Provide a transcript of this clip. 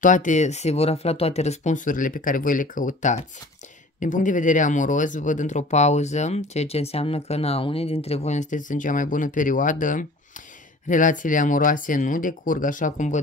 Se vor afla toate răspunsurile pe care voi le căutați. Din punct de vedere amoros, văd într-o pauză, ceea ce înseamnă că, na, unii dintre voi nu sunteți în cea mai bună perioadă, relațiile amoroase nu decurg așa cum vă